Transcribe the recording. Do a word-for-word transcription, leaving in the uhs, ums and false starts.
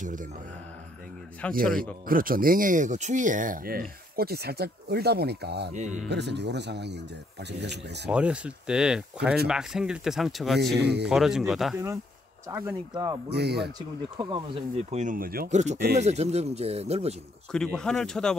된 거예요. 아, 냉해를 예, 상처를 입었구나. 그렇죠. 냉해의 그 추위에 예. 꽃이 살짝 얼다 보니까 예, 예. 그래서 이제 이런 상황이 이제 발생될 수가 있습니다. 어렸을 때 과일 그렇죠. 막 생길 때 상처가 지금 예, 예, 예. 벌어진 거다. 그때는 작으니까 모르지만 예, 예. 지금 이제 커가면서 이제 보이는 거죠. 그렇죠. 예. 크면서 점점 이제 넓어지는 거죠. 예. 그리고 하늘 쳐다.